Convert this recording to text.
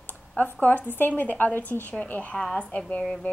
Of course, the same with the other t-shirt, it has a very, very